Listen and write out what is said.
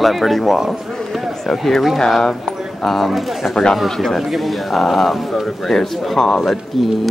Celebrity wall. So here we have, I forgot who she said. There's Paula Deen.